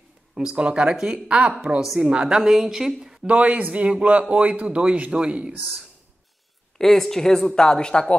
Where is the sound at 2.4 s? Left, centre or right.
Centre.